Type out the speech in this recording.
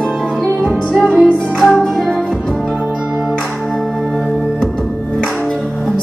Need to be spoken. I'm